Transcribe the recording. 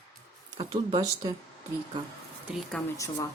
А тут, бачите, трійка. Трійка мечова.